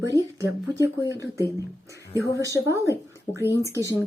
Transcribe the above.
Оберіг для будь-якої людини. Його вишивали українські жінки.